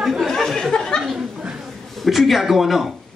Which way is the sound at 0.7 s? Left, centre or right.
Left.